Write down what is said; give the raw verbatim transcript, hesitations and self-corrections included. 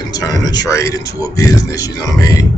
And turning a trade into a business, you know what I mean?